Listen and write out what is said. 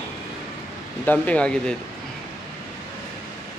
Dumping ಆಗಿದೆ ಇದು.